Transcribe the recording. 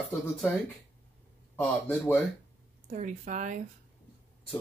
Of the tank, midway. 35. To